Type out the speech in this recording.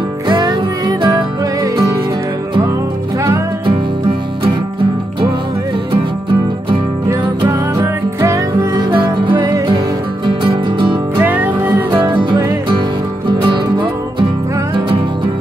Carry that weight a long time, boy. You're gonna carry that weight, carry that weight a long time.